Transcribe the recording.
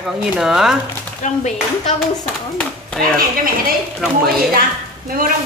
Còn gì nữa? Rong biển có con sữa. Đây là cho mẹ đi. Rong biển. Mẹ mua rong.